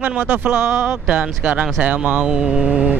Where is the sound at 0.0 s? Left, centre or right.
Right.